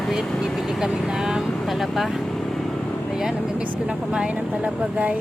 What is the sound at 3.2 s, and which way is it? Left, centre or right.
Speech, centre.